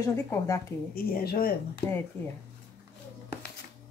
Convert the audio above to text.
Feijão de corda aqui. E é Joelma? É, tia.